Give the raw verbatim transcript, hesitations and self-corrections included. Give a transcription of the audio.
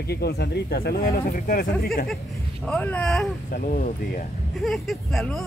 Aquí con Sandrita. Saludos a los suscriptores, Sandrita. Hola. Saludos, tía. Saludos.